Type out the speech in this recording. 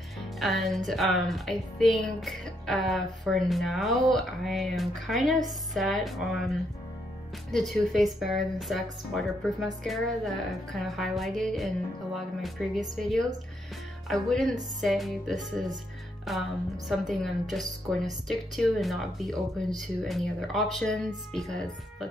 And I think for now, I am kind of set on the Too Faced Better Than Sex waterproof mascara that I've kind of highlighted in a lot of my previous videos. I wouldn't say this is something I'm just going to stick to and not be open to any other options, because